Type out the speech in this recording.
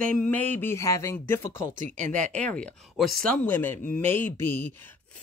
They may be having difficulty in that area, or some women may be